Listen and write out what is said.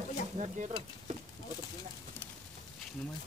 Ya, aquí otro. Otro.